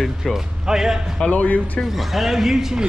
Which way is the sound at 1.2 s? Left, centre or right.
Left.